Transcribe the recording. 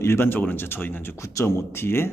일반적으로 이제 저희는 이제 9.5T에